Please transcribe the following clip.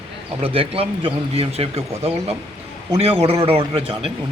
আমরা দেখলাম, যখন ডিএম সাহেবকে কথা বললাম, উনিও ঘটনাটা অনেকটা জানেন। উনি।